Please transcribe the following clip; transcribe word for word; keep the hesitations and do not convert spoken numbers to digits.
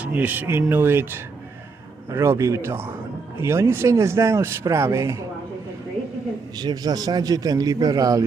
Niż Inuit robił to. I oni sobie nie zdają sprawy, że w zasadzie ten liberalizm